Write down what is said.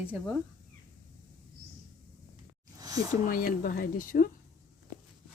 যাব। সেইটো মই ইয়াত বহাই দিছোঁ।